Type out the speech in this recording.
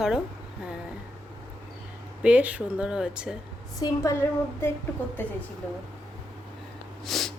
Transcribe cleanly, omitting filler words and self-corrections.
ধরো, হ্যাঁ, বেশ সুন্দর হয়েছে। সিম্পলের মধ্যে একটু করতে চেয়েছিল।